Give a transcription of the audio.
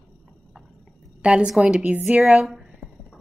That is going to be 0.